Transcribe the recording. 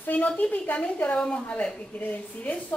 Fenotípicamente, ahora vamos a ver qué quiere decir eso.